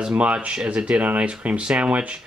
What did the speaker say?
As much as it did on Ice Cream Sandwich.